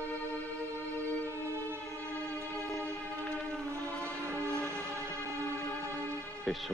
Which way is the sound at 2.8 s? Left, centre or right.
Right.